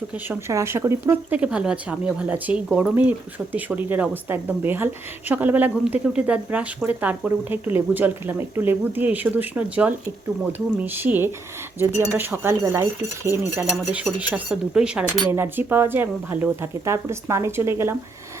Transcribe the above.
সুখের সংসার। আশা করি প্রত্যেকে ভালো আছে, আমিও ভালো আছি। এই গরমে সত্যি শরীরের অবস্থা একদম বেহাল। সকালবেলা ঘুম থেকে উঠে দাঁত ব্রাশ করে তারপরে উঠে একটু লেবু জল খেলাম। একটু লেবু দিয়ে ঈষদুষ্ণ জল একটু মধু মিশিয়ে যদি আমরা সকালবেলা একটু খেয়ে নিই, তাহলে আমাদের শরীর স্বাস্থ্য দুটোই সারাদিন এনার্জি পাওয়া যায় এবং ভালোও থাকে। তারপরে স্নানে চলে গেলাম।